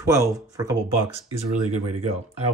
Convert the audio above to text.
12 for a couple bucks is a really good way to go. I